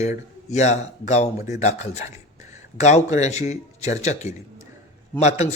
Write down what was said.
या गावामध्ये दाखल झाले. गावकऱ्यांशी चर्चा केली. मातंग.